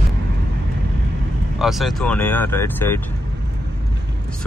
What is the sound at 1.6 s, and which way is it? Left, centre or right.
Speech, centre.